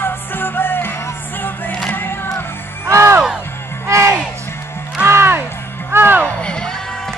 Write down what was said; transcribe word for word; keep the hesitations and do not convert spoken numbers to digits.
O H I O.